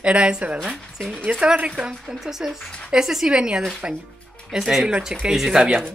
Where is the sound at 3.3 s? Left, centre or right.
Right.